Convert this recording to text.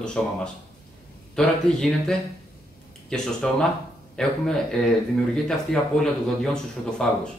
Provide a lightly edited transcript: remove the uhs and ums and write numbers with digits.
Το σώμα μας. Τώρα τι γίνεται και στο στόμα δημιουργείται αυτή η απώλεια των δοντιών στους φυτοφάγους.